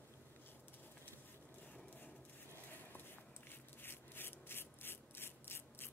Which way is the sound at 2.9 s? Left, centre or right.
Left.